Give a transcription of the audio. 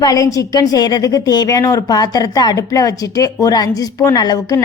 பாளையம் chicken செய்கிறதுக்கு தேவையான ஒரு பாத்திரத்தை அடுப்பில் வச்சுட்டு ஒரு 5 ஸ்பூன் அளவுக்கு.